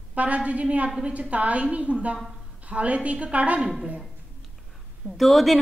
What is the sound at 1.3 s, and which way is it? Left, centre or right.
A woman's voice, right.